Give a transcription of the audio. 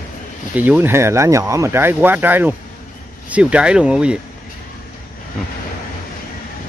Cây dúi này là lá nhỏ mà trái quá trái luôn, siêu trái luôn quý vị.